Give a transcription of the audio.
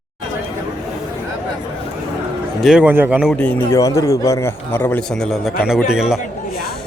இங்கேயே கொஞ்சம் கண்ணுக்குட்டி இன்றைக்கி வந்துருக்குது பாருங்கள். மரப்பள்ளி சந்தையில் அந்த கண்ணுக்குட்டிங்கள்லாம்.